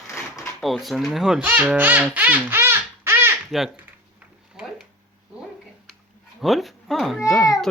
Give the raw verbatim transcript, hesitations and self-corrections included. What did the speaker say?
О, це не гольф, це ці. Як? Гольф? Лунки? Гольф? А, да.